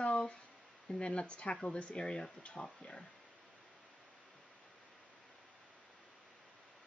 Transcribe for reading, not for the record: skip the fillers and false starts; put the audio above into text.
And then let's tackle this area at the top here.